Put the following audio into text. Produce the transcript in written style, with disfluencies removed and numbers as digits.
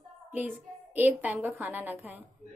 Please एक time का खाना ना खाएं।